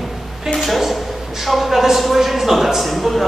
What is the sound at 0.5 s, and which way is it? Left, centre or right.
A man's voice, centre.